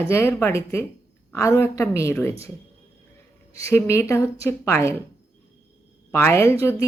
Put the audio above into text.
অজয়ের বাড়িতে আরও একটা মেয়ে রয়েছে, সে মেয়েটা হচ্ছে পায়েল। পায়েল যদি